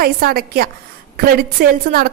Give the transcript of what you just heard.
പൈസ അടയ്ക്കുക. Credit sales.